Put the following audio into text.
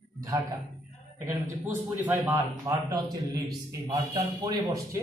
Dhaka. এখানে হচ্ছে post modify verb, ভার্বটা হচ্ছে লিভস, এই ভার্বটার পরে বসছে।